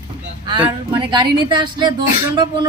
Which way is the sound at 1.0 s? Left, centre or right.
Centre.